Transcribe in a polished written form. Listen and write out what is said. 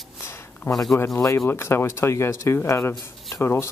I'm going to go ahead and label it because I always tell you guys to, additive total.